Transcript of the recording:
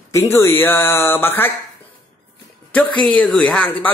Kính gửi bà khách. Trước khi gửi hàng thì bao.